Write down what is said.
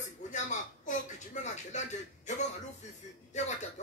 Ngonyama ogijime ngandlelande yebo ngaluvivi yekwadadwa.